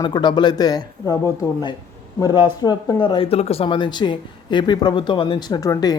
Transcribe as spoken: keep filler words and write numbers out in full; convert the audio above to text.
మనకు డబ్బులు అయితే రాబోతూ ఉన్నాయి. మరి రాష్ట్ర వ్యాప్తంగా రైతులకు సంబంధించి ఏపీ ప్రభుత్వం అందించినటువంటి.